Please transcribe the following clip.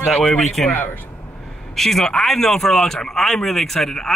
That way we can. Hours. She's known. I've known for a long time. I'm really excited.